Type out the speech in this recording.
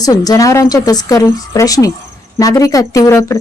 असून जनावरांच्या तस्करी प्रश्नी नागरिकात तीव्र.